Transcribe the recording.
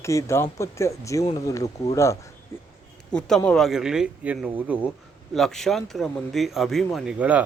ದಾಂಪತ್ಯ ಜೀವನದಲ್ಲೂ ಕೂಡ ಉತ್ತಮವಾಗಿರಲಿ ಎನ್ನುವುದು ಲಕ್ಷಾಂತರ ಮಂದಿ ಅಭಿಮಾನಿಗಳ.